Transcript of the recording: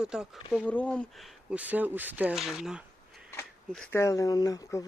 Так ковром усе устелено. Устелено.